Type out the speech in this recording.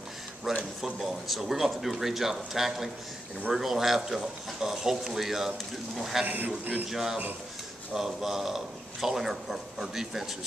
Running the football. And so we're going to have to do a great job of tackling, and we're going to have to hopefully we're going to have to do a good job of calling our defenses.